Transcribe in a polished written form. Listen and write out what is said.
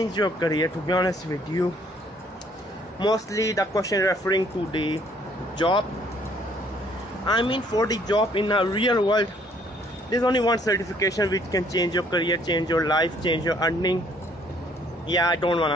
Change your career, to be honest with you. Mostly the question referring to the job. I mean, for the job in a real world, there's only one certification which can change your career, change your life, change your earning. Yeah, I don't want to.